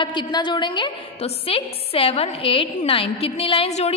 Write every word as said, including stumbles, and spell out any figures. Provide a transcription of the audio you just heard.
कितना जोड़ेंगे? तो six seven eight nine, कितनी लाइंस जोड़ी?